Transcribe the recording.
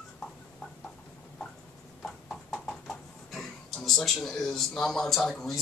And the section is Nonmonotonic